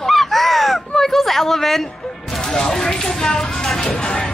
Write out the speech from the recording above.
Michael's element.